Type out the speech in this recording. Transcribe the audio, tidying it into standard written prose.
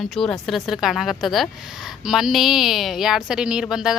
ಒಂಚೂರು ಹಸ್ರು ಹಸ್ರು ಕಾಣಾಕತ್ತದ. ಮೊನ್ನೆ 2 ಸರಿ ನೀರು ಬಂದಾಗ.